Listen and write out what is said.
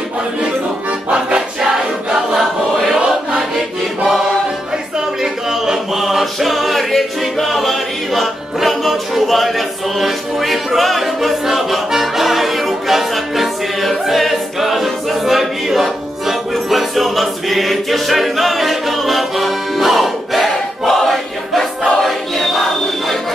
Подмигну, покачаю головой, он навеки мой. Ай, завлекала Маша, речи говорила про ночку Валя сочку и про любовь слова. Ай, у казака сердце, скажется, забило, забыл про все на свете шальная голова. Ну, эх, пой, девка, стой, не волнуй мой.